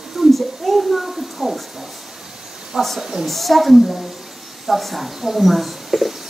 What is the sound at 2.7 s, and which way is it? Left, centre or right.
Speech, centre.